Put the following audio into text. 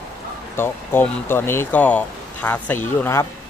โต๊ะกลมตัวนี้ก็ทาสีอยู่นะครับ